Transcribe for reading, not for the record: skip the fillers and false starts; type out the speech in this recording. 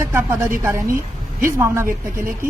पदाधिकाऱ्यांनी हीच भावना व्यक्त केली की.